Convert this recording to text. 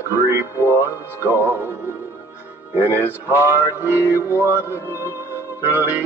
Grief was gone. In his heart he wanted to leave.